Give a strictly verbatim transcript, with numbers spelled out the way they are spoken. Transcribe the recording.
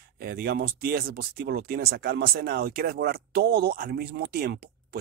Eh, digamos diez dispositivos lo tienes acá almacenado y quieres borrar todo al mismo tiempo. Pues